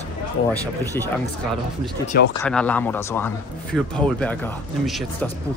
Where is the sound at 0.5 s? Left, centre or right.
Centre.